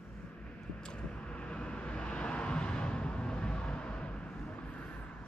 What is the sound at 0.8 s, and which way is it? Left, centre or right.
Vehicle, centre.